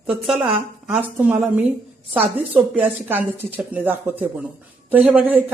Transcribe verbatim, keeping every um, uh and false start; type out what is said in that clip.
तर चला, आज तुम्हाला मी साधी सोपी अशी कांद्याची चटणी दाखवते बनवून. तर हे बघा, हे.